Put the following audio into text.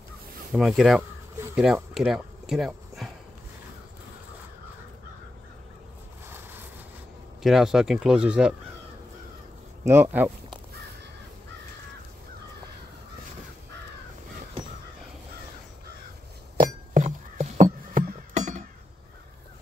Come on, get out. Get out, get out, get out. Get out so I can close this up. No, out.